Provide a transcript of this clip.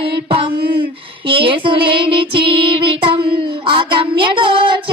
అల్పం, యేసులేని జీవితం అగమ్య.